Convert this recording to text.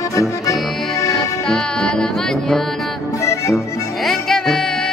Hasta la mañana en que me.